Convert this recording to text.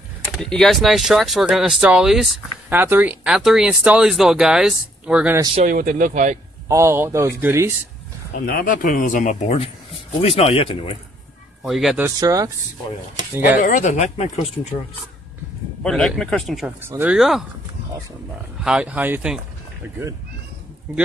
You guys, nice trucks. We're gonna install these. After we install these though, guys, we're gonna show you what they look like. All those goodies. I'm not putting those on my board. Well, at least not yet, anyway. Oh, you got those trucks? Oh yeah. You got. I rather like my custom trucks. I like my custom trucks. Well, there you go. Awesome, man. How you think? They're good.